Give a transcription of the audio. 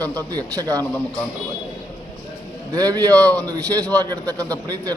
ಅಂಥದ್ದು ಯಕ್ಷಗಾನದ ಮುಖಾಂತರವಾಗಿ. ದೇವಿಯ ಒಂದು ವಿಶೇಷವಾಗಿರ್ತಕ್ಕಂಥ ಪ್ರೀತಿ.